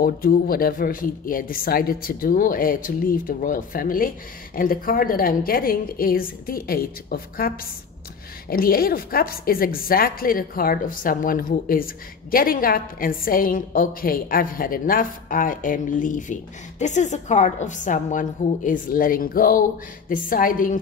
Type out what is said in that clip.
Or do whatever he decided to do, to leave the royal family. And the card that I'm getting is the Eight of Cups. And the Eight of Cups is exactly the card of someone who is getting up and saying, okay, I've had enough, I am leaving. This is a card of someone who is letting go, deciding.